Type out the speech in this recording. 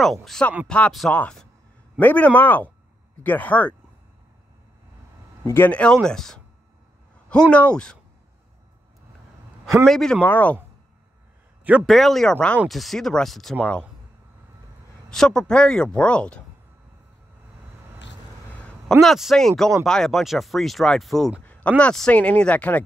Something pops off. Maybe tomorrow you get hurt. You get an illness. Who knows? Maybe tomorrow you're barely around to see the rest of tomorrow. So prepare your world. I'm not saying go and buy a bunch of freeze-dried food. I'm not saying any of that kind of